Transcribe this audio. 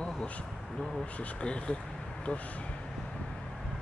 Dos esqueletos.